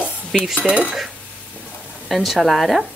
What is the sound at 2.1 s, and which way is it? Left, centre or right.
Speech, centre.